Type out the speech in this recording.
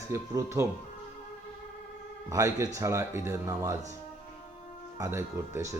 আজকে প্রথম ভাইকে ছাড়া ঈদের নামাজ আদায় করতে এসেছে।